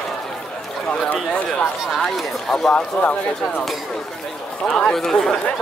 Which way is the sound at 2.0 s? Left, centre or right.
Centre.